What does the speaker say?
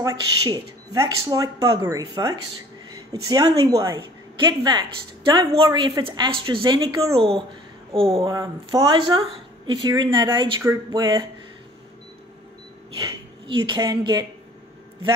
Like shit. Vax like buggery, folks. It's the only way. Get vaxxed. Don't worry if it's AstraZeneca or Pfizer. If you're in that age group where you can get